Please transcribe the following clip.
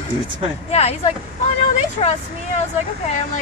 Yeah, he's like, oh no, they trust me. I was like, okay. I'm like,